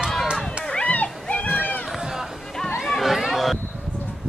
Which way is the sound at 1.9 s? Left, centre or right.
Centre.